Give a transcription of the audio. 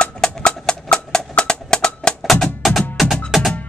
(no speech)